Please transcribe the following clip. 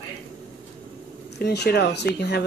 Finish it off so you can have